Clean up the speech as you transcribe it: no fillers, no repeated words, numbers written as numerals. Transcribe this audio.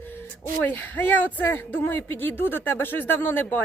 Ой, а я оце думаю, підійду до тебе, щось давно не бачу.